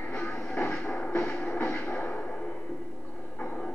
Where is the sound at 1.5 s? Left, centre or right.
Left.